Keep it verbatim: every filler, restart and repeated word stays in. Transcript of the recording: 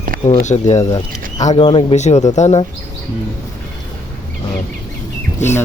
পনেরোশো দুই হাজার। আগে অনেক বেশি হতো, তাই না? হুম। তিন।